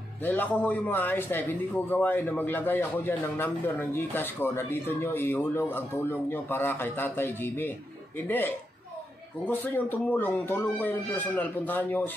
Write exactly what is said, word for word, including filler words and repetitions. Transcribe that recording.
Dahil ako ho yung mga ice type, hindi ko gawain na maglagay ako dyan ng number ng GCash ko na dito nyo ihulog ang tulong nyo para kay Tatay Jimmy. Hindi. Kung gusto nyo tumulong, tulong kayo ng personal, puntahan nyo.